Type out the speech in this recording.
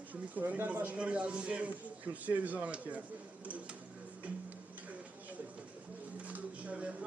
Önder Başkanım yardımcı olun. Kürsüye bir zahmet ya.